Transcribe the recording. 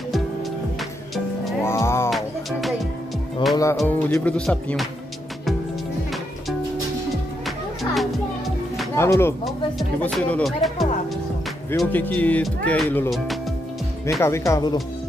Uau! Olha o livro do sapinho. Ah, Lolo. E você, Lolo? Vê o que que tu quer aí, Lolo. Vem cá, Lolo.